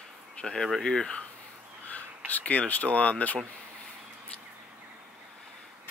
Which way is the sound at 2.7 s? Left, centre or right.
Left.